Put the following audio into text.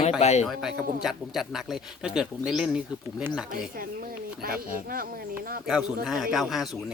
อยไป น้อยไปครับผมจัดหนักเลย ถ้าเกิดผมได้เล่นนี่คือผมเล่นหนักเลย ไปสันมือนี้ไป นะครับ อีกเนาะมือนี้เนาะ 905 950